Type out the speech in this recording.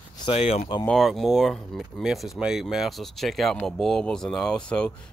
Say I'm Mark Moore, Memphis Made Masters. Check out my barbers and also